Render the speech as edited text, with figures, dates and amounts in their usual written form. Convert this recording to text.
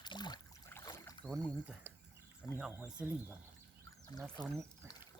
โซนนี้มันจะ อันนี้เอาหอยเชอรี่ก่อน มาโซนนี้